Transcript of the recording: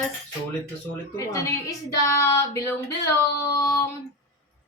Sulit na sulit to. Ito na yung isda, bilong-bilong.